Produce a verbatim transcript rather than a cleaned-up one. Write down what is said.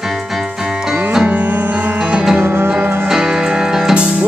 Mm-hmm.